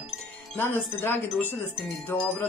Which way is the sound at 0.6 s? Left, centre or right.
Left.